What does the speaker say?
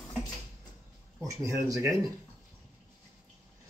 Wash my hands again.